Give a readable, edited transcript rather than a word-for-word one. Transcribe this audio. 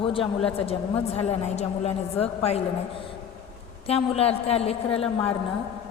हो, ज्या मुलाचा जन्मच झाला नाही, ज्या मुलाने जग पाहिलं नाही, त्या मुलाला, त्या लेकराला मारणं.